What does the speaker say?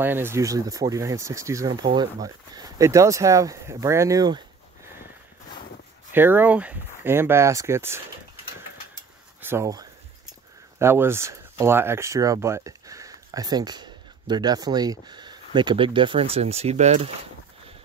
Plan is usually the 4960 is going to pull it, but it does have a brand new harrow and baskets. So that was a lot extra, but I think they definitely make a big difference in seedbed.